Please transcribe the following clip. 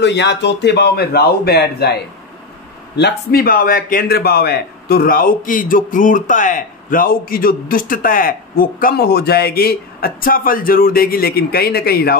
यहाँ चौथे भाव में राहु बैठ जाए, लक्ष्मी भाव है, केंद्र भाव है, तो राहु की जो क्रूरता है, राहु की जो दुष्टता है वो कम हो जाएगी, अच्छा फल जरूर देगी, लेकिन कहीं ना कहीं राहु।